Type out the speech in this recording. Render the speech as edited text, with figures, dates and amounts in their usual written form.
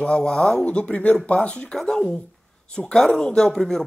Lá, o do primeiro passo de cada um. Se o cara não der o primeiro